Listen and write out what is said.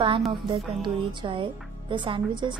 Fan of the tandoori chai. The sandwiches